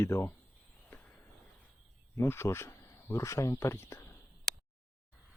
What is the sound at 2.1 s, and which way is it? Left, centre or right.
Speech, left.